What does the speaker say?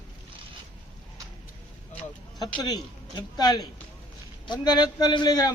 36, 41, 15 41 લઈ.